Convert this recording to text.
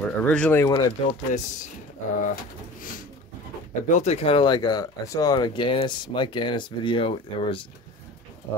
Originally, when I built this, I built it kind of like I saw on a Ganus, Mike Ganus video, there was